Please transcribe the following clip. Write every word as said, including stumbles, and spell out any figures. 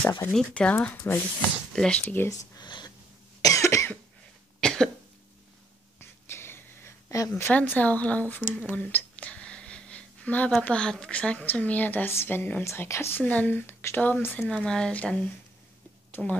Aber nicht da, weil das lästig ist. Ich habe einen Fernseher auch laufen und mein Papa hat gesagt zu mir, dass wenn unsere Katzen dann gestorben sind einmal, dann tun wir.